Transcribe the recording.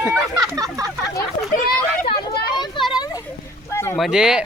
म्हणजे.